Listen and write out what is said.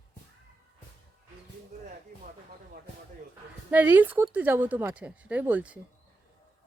না, রিলস করতে যাবো তো মাঠে, সেটাই বলছি।